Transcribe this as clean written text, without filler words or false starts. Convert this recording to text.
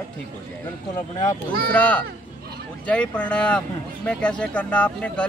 ठीक हो जाएगा। बिल्कुल अपने आप। दूसरा उज्जायी प्राणायाम, उसमें कैसे करना, आपने गले।